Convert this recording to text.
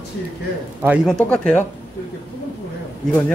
이렇게. 아, 이건 똑같아요? 이렇게 푸근푸근해요. 이건요?